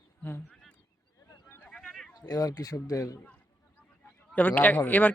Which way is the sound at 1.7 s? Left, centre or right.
Centre.